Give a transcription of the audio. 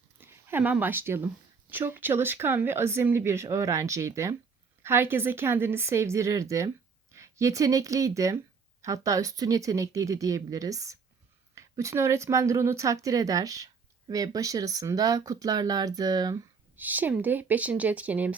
Hemen başlayalım. Çok çalışkan ve azimli bir öğrenciydi. Herkese kendini sevdirirdi. Yetenekliydi. Hatta üstün yetenekliydi diyebiliriz. Bütün öğretmenler onu takdir eder ve başarısını da kutlarlardı. Şimdi 5. etkinliğimize.